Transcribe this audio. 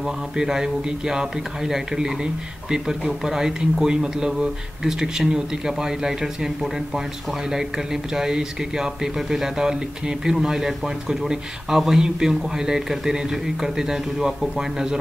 वहाँ पे राय होगी कि आप एक हाइलाइटर ले लें पेपर के ऊपर। I think कोई मतलब रिस्ट्रिक्शन नहीं होती कि आप हाइलाइटर से इंपॉर्टेंट पॉइंट्स को हाईलाइट कर लें, बजाय इसके कि आप पेपर पे अलहदा लिखें फिर उन हाईलाइट पॉइंट्स को जोड़ें। आप वहीं पे उनको हाईलाइट करते रहें, जो करते जाएँ जो जो आपको पॉइंट नज़र।